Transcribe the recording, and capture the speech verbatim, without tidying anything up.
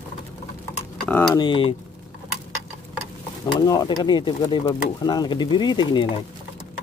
Ah ni. Ngok te kani te ka dei babu khanang ka dibiri te kini nai.